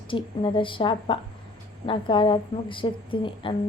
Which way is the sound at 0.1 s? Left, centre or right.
Centre.